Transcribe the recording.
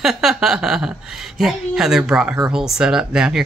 Yeah, Heather brought her whole setup down here.